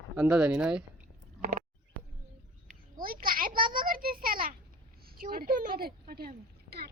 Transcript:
अंदाजाने नाही. होय, काय बाबा करतेस त्याला?